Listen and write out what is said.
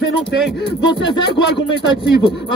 não tem. Você é zero argumentativo.